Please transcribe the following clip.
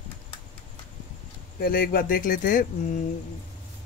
पहले एक बार देख लेते हैं।